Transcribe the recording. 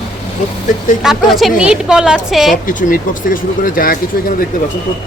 প্রত্যেকটাই। তারপর হচ্ছে মিট বল আছে। সবকিছু মিট বক্স থেকে শুরু করে যা কিছু এখানে দেখতে পাচ্ছেন।